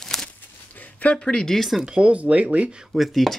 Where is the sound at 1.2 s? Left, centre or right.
Centre.